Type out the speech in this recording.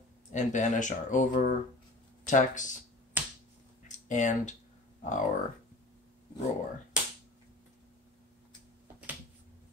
And banish our Overtex and our Roar.